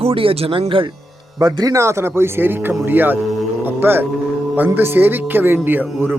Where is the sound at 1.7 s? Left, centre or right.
Right.